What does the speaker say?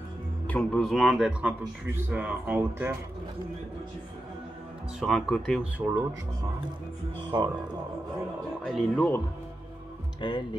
Qui ont besoin d'être un peu plus en hauteur. Sur un côté ou sur l'autre, je crois. Oh là là là là là là. Elle est lourde. Elle